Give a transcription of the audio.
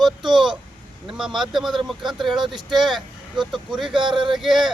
ಇವತ್ತು ನಿಮ್ಮ ಮಾಧ್ಯಮದ ಮುಖಾಂತರ ಹೇಳೋದಿಷ್ಟೇ, ಇವತ್ತು ಕುರಿಗಾರರಿಗೆ.